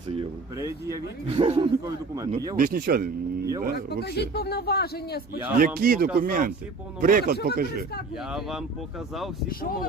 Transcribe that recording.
Пред'явіть військово-облікові документи. Є у Ну, більш вас? нічого да, Є у вас? вообще. Покажіть повноваження спочатку. Я вам Які документи? показав всі повноваження. Що ви Приклад покажи. перескакуєте? Я вам показав всі Що ви